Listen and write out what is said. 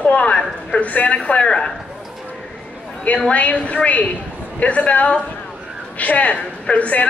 Kwan from Santa Clara. In lane 3, Isabel Chen from Santa